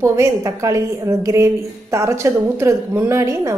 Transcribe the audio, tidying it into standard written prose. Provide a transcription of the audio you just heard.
இப்போவே இந்த தக்காளி அந்த கிரேவி அரைச்சதை ஊற்றுறதுக்கு முன்னாடி நான்